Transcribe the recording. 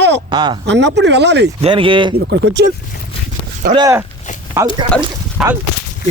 అన్నప్పుడు నువ్వు వెళ్ళాలి. దేనికి? నువ్వు ఇక్కడికి వచ్చి. అరే ఆగు, అరే, ఆగు.